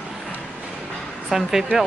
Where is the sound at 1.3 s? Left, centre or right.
Centre.